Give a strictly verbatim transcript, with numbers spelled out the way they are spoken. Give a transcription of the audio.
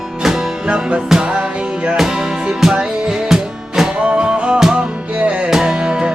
นับภาษาอิหยังสิไป หอมแก้